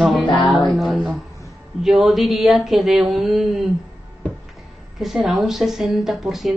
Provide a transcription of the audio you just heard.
No, no, no, no. Yo diría que de un, ¿qué será? Un 60%